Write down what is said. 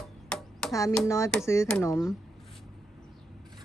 พามินน้อยไปซื้อขนม